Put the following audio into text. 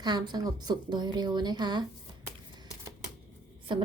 ความสงบสุขโดยเร็วนะคะ